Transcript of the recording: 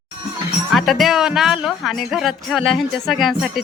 आता देवानं आलो आणि घरात ठेवला ह्यांच्या सगळ्यांसाठी.